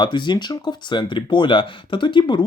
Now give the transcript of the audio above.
Зінченко в центрі поля. Та тоді беруть.